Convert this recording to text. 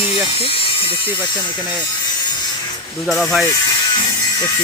নিয়ে যাচ্ছে। দেখতেই পাচ্ছেন এখানে দু দাদা ভাই একটি।